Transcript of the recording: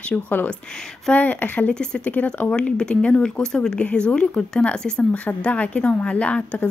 وخلاص. فخليت الست كده تقور لي البتنجان والكوسه وتجهزوا لي. كنت أنا أساسا مخدعه كده ومعلقة على التخزين.